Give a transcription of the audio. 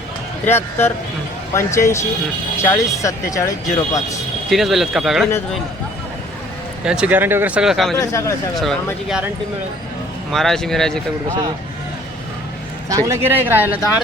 7385404705. तीनच बैल आहेत का आपल्याकडे? तीनच बैल. यांची गॅरंटी वगैरे सगळं कामाची? सगळं सगळं सगळं. सगळं. कामाची गॅरंटी मिळेल. मारायची मिरायची काय कुठं कशाची? चांगलं गिराईक राहिलं तर.